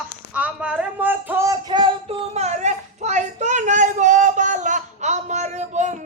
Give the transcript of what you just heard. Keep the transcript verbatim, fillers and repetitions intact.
আমার মতো খেউ তোমারে পাইতো নাই গো বালা, আমার বন্ধু।